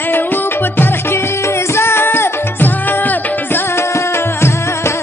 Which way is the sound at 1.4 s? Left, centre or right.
Left.